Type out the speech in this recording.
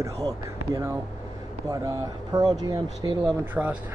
Hook, you know. But Pearl Jam, State of Love and Trust.